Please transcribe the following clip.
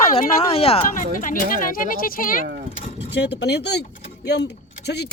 Cov no yom.